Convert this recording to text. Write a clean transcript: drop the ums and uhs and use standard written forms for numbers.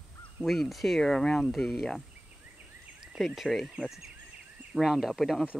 Weeds here around the fig tree with Roundup. We don't know if the